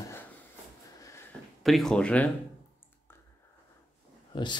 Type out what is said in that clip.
Прихожая.